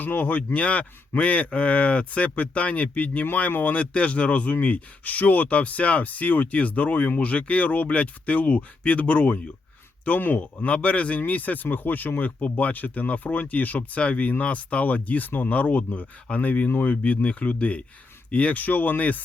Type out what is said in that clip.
Кожного дня ми це питання піднімаємо, вони теж не розуміють, що та всі оті здорові мужики роблять в тилу під броню. Тому на березень місяць ми хочемо їх побачити на фронті, і щоб ця війна стала дійсно народною, а не війною бідних людей. І якщо вони